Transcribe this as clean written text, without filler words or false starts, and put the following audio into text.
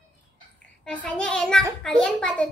Rasanya enak, kalian patut.